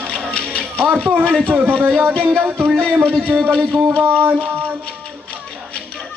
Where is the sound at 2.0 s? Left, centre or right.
Right.